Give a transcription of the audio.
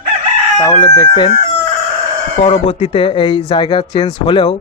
তাহলে দেখবেন পরবর্তীতে এই জায়গা চেঞ্জ হলেও।